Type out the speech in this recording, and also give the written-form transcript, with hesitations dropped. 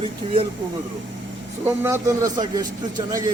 ಕಿವಿಯಲ್ಲಿ ಕೂಗಿದ್ರು. ಸೋಮನಾಥ್ ಅಂದ್ರೆ ಸಾಕು, ಎಷ್ಟು ಚೆನ್ನಾಗಿ.